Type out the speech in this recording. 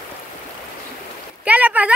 ¿Qué le pasó?